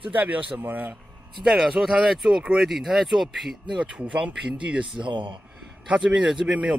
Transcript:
这代表什么呢？这代表说他在做 grading，他在做平那个土方平地的时候，他这边没有。